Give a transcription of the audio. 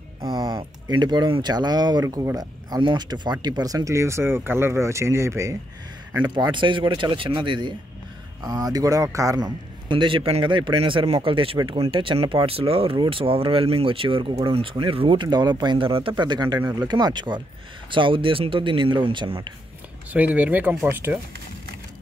ఎండిపోవడం చాలా వరకు కూడా almost 40% leaves colour change అయిపోయాయి. And pot size కూడా చాలా చిన్నది ఇది, అది కూడా ఒక కారణం. ముందే చెప్పాను కదా, ఎప్పుడైనా సరే మొక్కలు తెచ్చిపెట్టుకుంటే చిన్న పార్ట్స్లో రూట్స్ ఓవర్వెల్మింగ్ వచ్చే వరకు కూడా ఉంచుకొని రూట్ డెవలప్ అయిన తర్వాత పెద్ద కంటైనర్లోకి మార్చుకోవాలి. సో ఆ ఉద్దేశంతో దీన్ని ఇందులో ఉంచనమాట. సో ఇది వెర్మీ కంపోస్ట్.